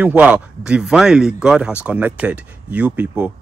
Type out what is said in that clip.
Meanwhile, divinely, God has connected you people.